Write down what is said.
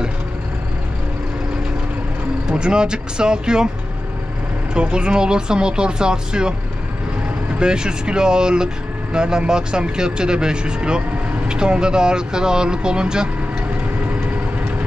Ucunu azıcık kısaltıyorum. Çok uzun olursa motor sarsıyor. 500 kilo ağırlık. Nereden baksan bir kepçe de 500 kilo. Pitonga'da arkada ağırlık olunca.